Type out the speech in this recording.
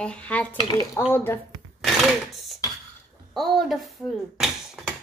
It has to be all the fruits. All the fruits.